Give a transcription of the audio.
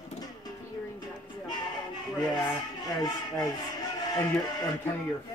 Earrings out because they got all gross. Yeah, and kind of your.